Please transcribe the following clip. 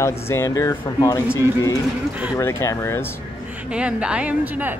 Alexander from Haunting TV. Look at where the camera is. And I am Jeanette.